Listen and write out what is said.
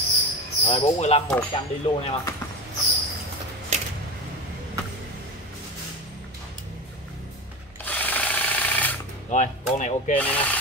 Rồi 45 100 đi luôn em ạ. Rồi con này ok anh em.